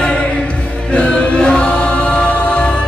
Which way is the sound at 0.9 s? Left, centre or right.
Left.